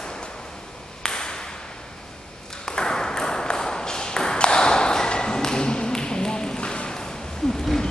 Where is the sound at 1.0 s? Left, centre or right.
Centre.